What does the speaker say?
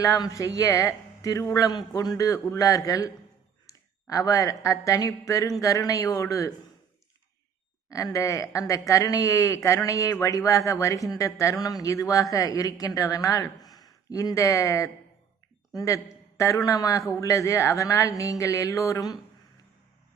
எல்லாம் செய்ய திருவுளம் கொண்டு உள்ளார்கள். அவர் அத்தனிப்பெருங்கருணையோடு அந்த அந்த கருணையை வடிவாக வருகின்ற தருணம் இதுவாக இருக்கின்றதனால் இந்த இந்த தருணமாக உள்ளது. அதனால் நீங்கள் எல்லோரும்.